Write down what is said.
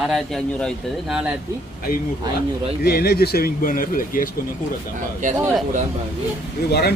6500 ரூபா வித்தது, 4500 500 ரூபாய். இது energy saving burner இல்லை, கேஸ் கொஞ்சம் கூட தான். கேஸ் கூட. இது.